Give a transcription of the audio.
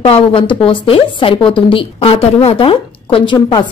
పావు వంతు పోస్తే సరిపోతుంది. ఆ తరువాత కొంచెం పసుపు.